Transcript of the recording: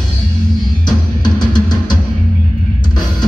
(no speech)